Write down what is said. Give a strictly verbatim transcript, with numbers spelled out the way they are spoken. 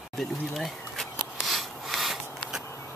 Bit relay.